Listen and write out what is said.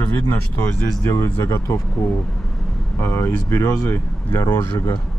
Видно, что здесь делают заготовку из березы для розжига.